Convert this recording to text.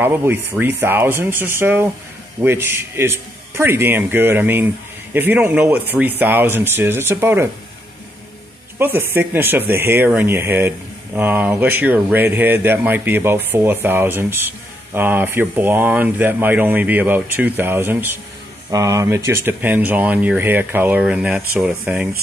Probably 3 thousandths or so, which is pretty damn good. I mean, if you don't know what 3 thousandths is, it's about the thickness of the hair on your head. Unless you're a redhead, that might be about 4 thousandths. If you're blonde, that might only be about 2 thousandths. It just depends on your hair color and that sort of thing.